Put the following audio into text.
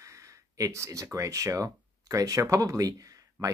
It's a great show. Great show. Probably my